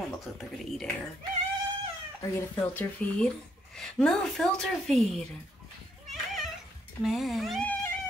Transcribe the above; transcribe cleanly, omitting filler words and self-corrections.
Looks like they're gonna eat air. Are you gonna filter feed? No, filter feed. Man.